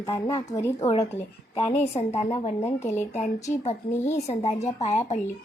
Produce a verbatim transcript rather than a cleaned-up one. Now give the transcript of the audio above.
संतांना त्वरित ओळखले. त्याने संतांना वंदन केले. त्याची पत्नीही संतांच्या पाया पडली.